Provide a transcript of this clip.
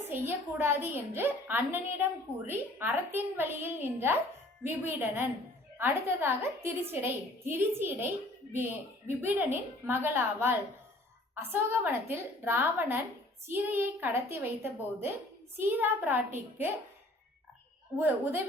செய்யக்கூடாது என்று அண்ணனிடம் கூறி அறத்தின் வழியில் நின்றார் விபீடணன். அடுத்ததாக திரிசிடை. திரிசிடை விபீடனின் மகளாவாள். அசோகவனத்தில் ராவணன் சீதையை கடத்தி வைத்தபோது சீதா பிராட்டிக்கு உதவி.